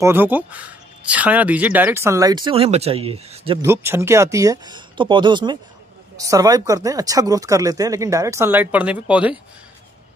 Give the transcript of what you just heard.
पौधों को छाया दीजिए, डायरेक्ट सनलाइट से उन्हें बचाइए। जब धूप छनके आती है तो पौधे उसमें सर्वाइव करते हैं, अच्छा ग्रोथ कर लेते हैं, लेकिन डायरेक्ट सनलाइट पड़ने पे पौधे।